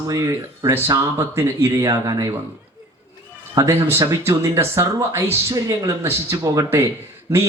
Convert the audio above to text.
മുനിയുടെ ശാപത്തിന് ഇരയാകാനായി വന്നു. അദ്ദേഹം ശപിച്ചു, നിന്റെ സർവ്വ ഐശ്വര്യങ്ങളും നശിച്ചു പോകട്ടെ, നീ